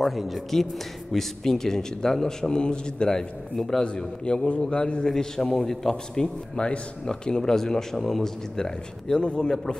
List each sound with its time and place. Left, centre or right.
0.0 s speech: centre
1.1 s a man's voice: centre
2.5 s a man's voice: left
3.2 s a man's voice: centre
3.8 s a man's voice: left
5.0 s a man's voice: left
6.6 s a man's voice: left; by 8.3 s centre
8.5 s a man's voice: left
9.2 s a man's voice: left